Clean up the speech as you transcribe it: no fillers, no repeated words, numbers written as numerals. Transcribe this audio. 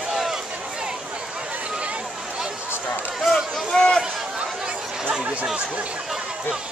Stop. He gets in school.